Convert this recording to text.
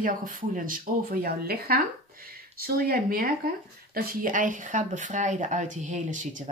Jouw gevoelens, over jouw lichaam, zul jij merken dat je je eigen gaat bevrijden uit die hele situatie.